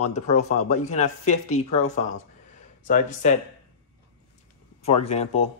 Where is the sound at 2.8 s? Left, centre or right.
Centre.